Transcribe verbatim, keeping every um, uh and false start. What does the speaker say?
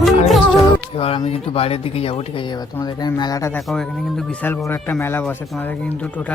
আর চলো, এবার আমি কিন্তু বাইরের দিকে যাবো, ঠিক আছে? এবার তোমাদেরকে আমি মেলাটা দেখাবো। এখানে কিন্তু বিশাল বড় একটা মেলা বসে, তোমাদের কিন্তু টোটাল।